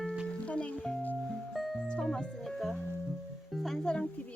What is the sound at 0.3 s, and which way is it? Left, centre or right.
Music, centre.